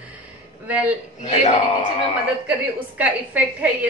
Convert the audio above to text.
Well, ये मेरी kitchen में मदद कर रही है, उसका इफेक्ट है ये।